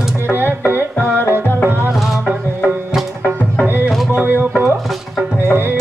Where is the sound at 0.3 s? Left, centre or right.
Right.